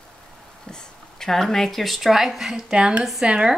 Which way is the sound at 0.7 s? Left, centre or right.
Centre.